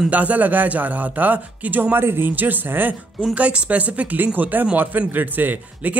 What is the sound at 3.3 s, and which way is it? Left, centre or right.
A man's voice, right.